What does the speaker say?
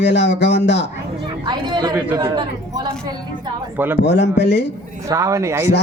5100. Polampalli Shravani.